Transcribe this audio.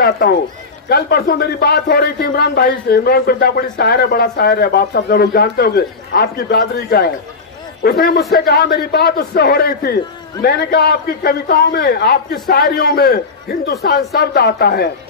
आता हूँ। कल परसों मेरी बात हो रही थी इमरान भाई से। इमरान प्रतापगढ़ी शायर है, बड़ा शायर है, आप सब लोग जानते होंगे, आपकी बिरादरी का है। उसने मुझसे कहा, मेरी बात उससे हो रही थी, मैंने कहा आपकी कविताओं में, आपकी शायरियों में हिंदुस्तान शब्द आता है।